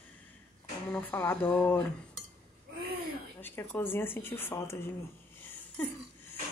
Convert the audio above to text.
Como não falar, adoro. Acho que a cozinha sentiu falta de mim.